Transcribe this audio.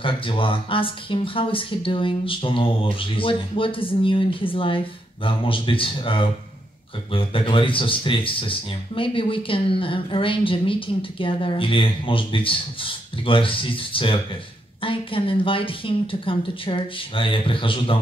Как дела, Ask him how is he doing, что нового в жизни. What is new in his life. Да, может быть, как бы договориться встретиться с ним. Maybe we can arrange a meeting together. Или, может быть, пригласить в церковь. I can invite him to come to church. Да, я прихожу.